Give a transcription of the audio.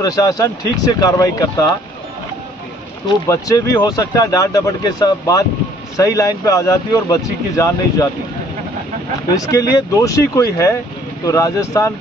प्रशासन ठीक से कार्रवाई करता तो बच्चे भी हो सकता है डांट डपट के साथ बात सही लाइन पे आ जाती और बच्ची की जान नहीं जाती। तो इसके लिए दोषी कोई है तो राजस्थान।